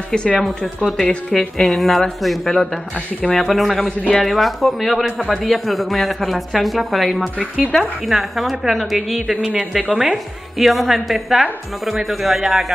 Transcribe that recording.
Es que se vea mucho escote, es que en nada estoy en pelota. Así que me voy a poner una camisetilla debajo. Me voy a poner zapatillas, pero creo que me voy a dejar las chanclas para ir más fresquita. Y nada, estamos esperando que G termine de comer y vamos a empezar. No prometo que vaya a